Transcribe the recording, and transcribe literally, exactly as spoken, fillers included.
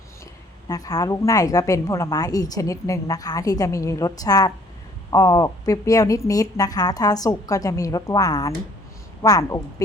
นะคะ ลูกไหนก็เป็นผลไม้อีกชนิดหนึ่งนะคะ ที่จะมีรสชาติ ออกเปรี้ยวๆนิดๆนะคะ ถ้าสุกก็จะมีรสหวาน หวานอมเป